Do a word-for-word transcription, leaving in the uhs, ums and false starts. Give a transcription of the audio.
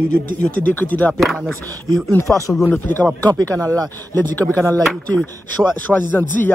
Yo te décrété la permanence, une façon ou une autre pour capable camper canal là. Les dit camper canal là, yo te choisi di.